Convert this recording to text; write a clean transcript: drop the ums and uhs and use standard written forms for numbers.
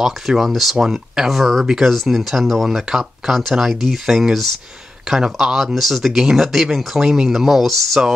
Walkthrough on this one ever, because Nintendo and the ContentID thing is kind of odd, and this is the game that they've been claiming the most, so.